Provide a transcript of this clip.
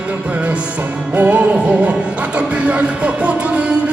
Тебе самого, а тобі як попутний.